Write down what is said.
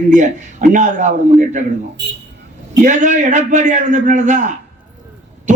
இந்திய அண்ணா திராவிட முன்னேற்ற கழகம். ஏதோ எடப்பாடியார் வந்த பின்னால்தான்.